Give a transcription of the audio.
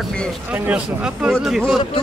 Конечно.